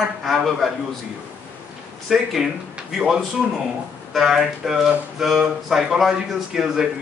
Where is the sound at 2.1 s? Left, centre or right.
Centre.